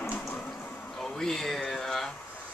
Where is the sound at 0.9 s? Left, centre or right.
Centre.